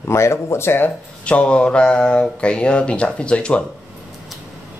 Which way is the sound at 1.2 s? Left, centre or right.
Centre.